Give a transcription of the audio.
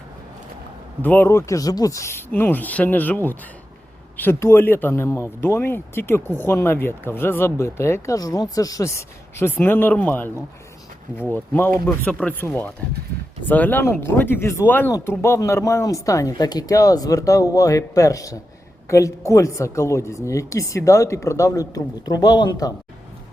2 роки живуть, ну, ще не живуть. Ще туалета нема в домі, тільки кухонна ветка вже забита. Я кажу, ну це щось ненормально. Вот. Мало би все працювати. Заглянув, вроді візуально труба в нормальному стані, так як я звертаю увагу перше. Кольца колодязні, які сідають і продавлюють трубу. Труба вон там.